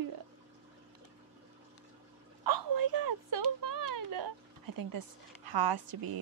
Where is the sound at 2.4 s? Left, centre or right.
Right.